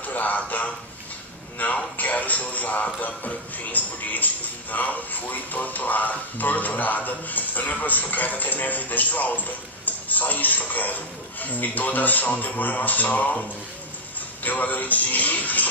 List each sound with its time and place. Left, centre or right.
0.0 s speech: left
14.4 s speech: left